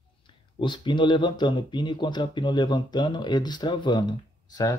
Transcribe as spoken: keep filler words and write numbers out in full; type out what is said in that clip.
Os pinos levantando, pino e contra pino levantando e destravando, certo?